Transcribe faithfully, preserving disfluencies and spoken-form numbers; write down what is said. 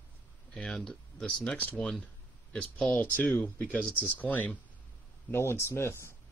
And this next one is Paul too, because it's his claim. Nolan Smith.